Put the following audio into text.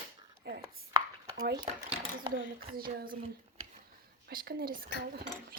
Evet. Ay kafası döndü kızcağızımın. Başka neresi kaldı?